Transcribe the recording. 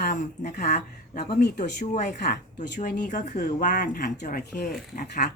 ำนะคะเราก็มีตัวช่วยค่ะ ตัวช่วยนี่ก็คือว่านหางจระเข้นะคะ